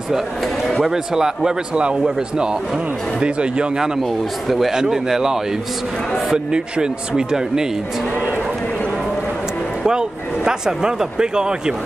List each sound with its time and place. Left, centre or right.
0.8 s a man's voice: centre
4.5 s a man's voice: centre
9.8 s speech: centre